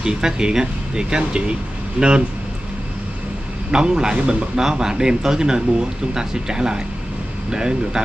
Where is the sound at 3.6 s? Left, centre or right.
Centre.